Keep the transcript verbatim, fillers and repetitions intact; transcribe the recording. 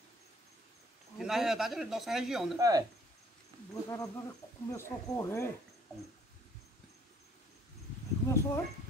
Que na realidade é de nossa região, né? É. O Boi Cara Branca começou a correr. Aí começou a...